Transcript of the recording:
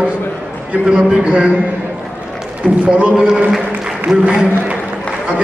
Give them a big hand. To follow them will be.